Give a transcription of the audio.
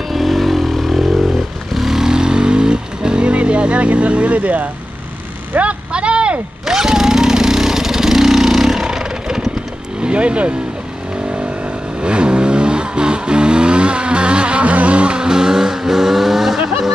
Wheelie dia lagi sedang wheelie dia. Yuk, Pade. Videoin tuh.